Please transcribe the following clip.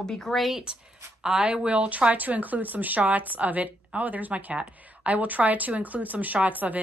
Be great. I will try to include some shots of it. Oh, there's my cat. I will try to include some shots of it.